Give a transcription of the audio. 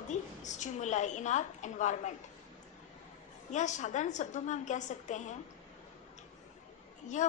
The stimuli in our environment. या साधारण शब्दों में हम कह सकते हैं, यह